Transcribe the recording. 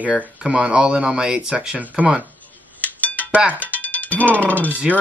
Here, come on, all in on my 8 section. Come on. Back. 0.